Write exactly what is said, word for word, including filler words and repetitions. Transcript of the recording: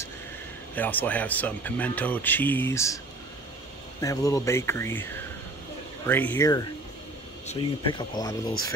They also have some pimento cheese. They have a little bakery right here, so you can pick up a lot of those.